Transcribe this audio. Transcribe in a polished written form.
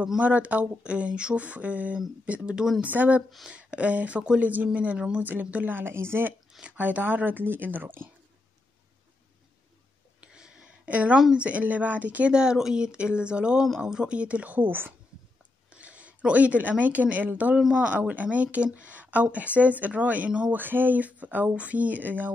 مرض أو يشوف بدون سبب. فكل دي من الرموز اللي بتدل على إيذاء هيتعرض للرؤية. الرمز اللي بعد كده رؤية الظلام أو رؤية الخوف، رؤية الأماكن الضلمة أو الأماكن أو إحساس الرائي إن هو خايف أو في.